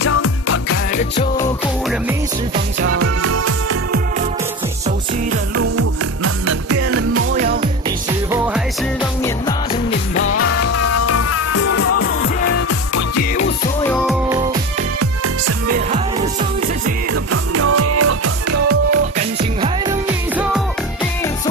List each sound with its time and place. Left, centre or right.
0.0 s music: left
2.8 s music: right
5.6 s music: right
7.3 s music: right
9.2 s music: centre
10.1 s music: left
13.8 s music: centre
15.0 s music: right
15.7 s music: right
17.1 s music: right
18.9 s music: centre